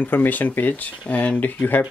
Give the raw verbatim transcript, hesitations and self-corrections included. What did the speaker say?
Information page, and you have